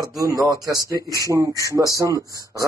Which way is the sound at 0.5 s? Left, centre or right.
Right.